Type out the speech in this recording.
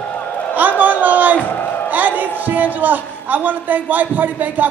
I'm online at It's Shangela. I want to thank White Party Bangkok.